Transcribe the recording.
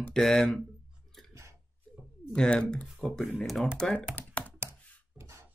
And copy it in a notepad.